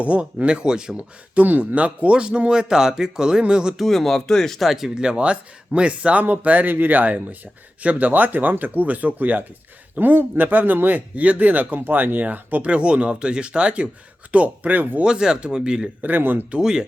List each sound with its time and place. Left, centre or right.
0.0 s speech: right
0.9 s speech: right
3.8 s speech: centre
4.7 s speech: centre; by 12.7 s right
12.7 s speech: right
15.0 s speech: centre
16.0 s speech: right
16.6 s speech: centre